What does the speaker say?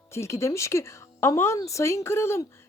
Tilki demiş ki, aman sayın kralım,